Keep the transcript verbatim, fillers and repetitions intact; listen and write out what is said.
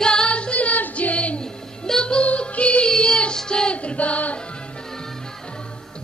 Każdy nasz dzień, dopóki jeszcze trwa.